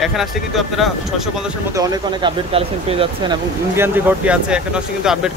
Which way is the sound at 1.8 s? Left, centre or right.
Centre.